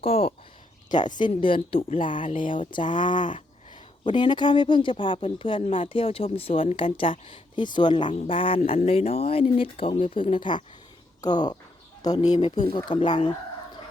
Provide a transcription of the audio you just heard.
ก็ จะสิ้นเดือนตุลาแล้วจ้า วันนี้นะคะแม่พึ่งจะพาเพื่อนๆมาเที่ยวชมสวนกันจ้ะที่สวนหลังบ้านอันน้อยๆนิดๆของแม่พึ่งนะคะ ก็ตอนนี้แม่พึ่งก็กำลัง